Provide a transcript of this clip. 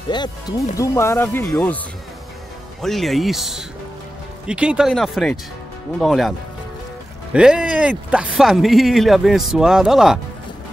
É tudo maravilhoso. Olha isso. E quem tá ali na frente? Vamos dar uma olhada. Eita, família abençoada, olha lá.